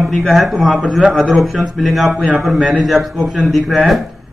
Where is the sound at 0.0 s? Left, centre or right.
Centre.